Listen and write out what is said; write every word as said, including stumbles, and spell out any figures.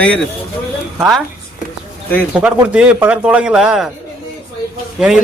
ಹಾ, ಪುಕಾಟ್ ಕೊಡ್ತಿ, ಪಗಾರ ತೊಳಂಗಿಲ್ಲ. ಏನ್?